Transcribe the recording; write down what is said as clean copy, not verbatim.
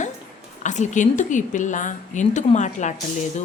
అసలు ఎందుకు ఈ పిల్ల ఎందుకు మాట్లాడటలేదు?